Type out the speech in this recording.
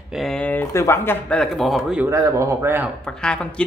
Tư vấn cho. Đây là cái bộ hột, ví dụ đây là bộ hột, đây là hột 2 phân 9.